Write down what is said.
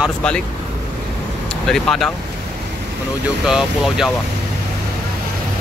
Arus balik dari Padang menuju ke Pulau Jawa.